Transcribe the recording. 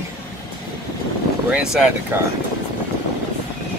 We're inside the car.